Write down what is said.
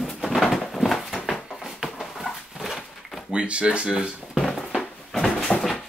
Wheat sixes.